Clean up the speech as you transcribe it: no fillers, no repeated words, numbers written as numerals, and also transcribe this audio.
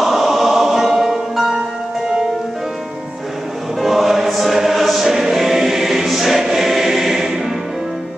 And the white sails shaking, shaking.